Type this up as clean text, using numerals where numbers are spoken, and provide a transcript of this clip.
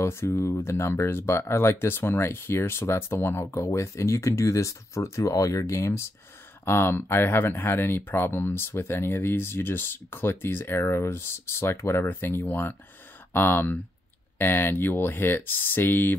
Go through the numbers, but I like this one right here, so that's the one I'll go with. And you can do this through all your games. I haven't had any problems with any of these. You just click these arrows, select whatever thing you want, and you will hit save.